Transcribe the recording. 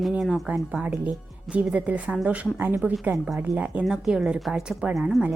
പെണ്ണിനെ നോക്കാൻ പാടില്ലേ, ജീവിതത്തിൽ സന്തോഷം അനുഭവിക്കാൻ പാടില്ല എന്നൊക്കെയുള്ളൊരു കാഴ്ചപ്പാടാണ്.